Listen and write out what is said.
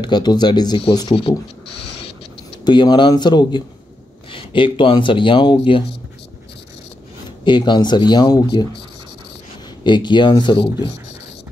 का, तो z is equals to 2। तो ये हमारा आंसर हो गया। एक तो आंसर यहाँ हो गया, एक आंसर यहाँ हो गया, एक ये आंसर हो गया।